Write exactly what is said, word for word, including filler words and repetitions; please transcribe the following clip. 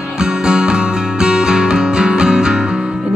In